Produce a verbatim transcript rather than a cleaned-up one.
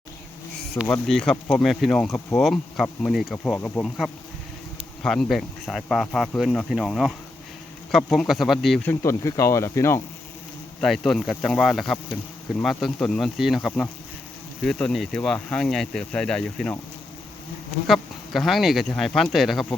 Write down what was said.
สวัสดีครับพ่อแม่พี่น้องครับผมครับมื้อนี้กับพ่อกับผมครับ ผานแบ่งสายปลาพาเพลินเนาะพี่น้องเนาะ ครับผมก็สวัสดีทั้งต้นคือเก่าแหละพี่น้อง ใต้ต้นกับจังหวะแหละครับขึ้นขึ้นมาต้นต้นนวลซีเนาะครับเนาะ คือต้นนี้ถือว่าห้างใหญ่เติบใส่ได้อยู่พี่น้อง ครับกับห้างนี้ก็จะให้พันเตยแหละครับผม